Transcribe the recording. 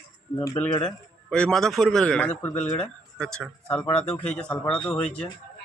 বেলগেড়ে। ওই মাধবপুর বেলগড়ে? মাধবপুর বেলগেড়ে। আচ্ছা। শালপাড়াতেও খেয়েছে, শালপাড়াতেও হয়েছে।